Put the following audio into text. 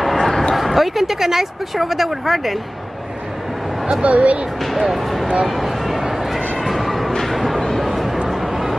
Oh, you can take a nice picture over there with her then. Oh, but really,